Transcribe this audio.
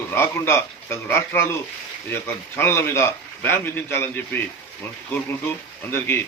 రాకుండా తగు రాష్ట్రాలు ఈ యొక్క ఛానళ్ళ మీద బ్యాన్ విధించాలని చెప్పి కోరుకుంటూ అందరికీ.